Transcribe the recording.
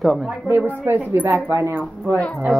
Coming. They were supposed to be back by now, but.